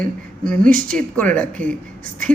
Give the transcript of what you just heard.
নিশ্চিত করে রাখে, স্থির।